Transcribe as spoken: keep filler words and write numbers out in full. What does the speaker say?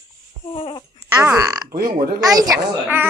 啊！不用我这个。哎呀。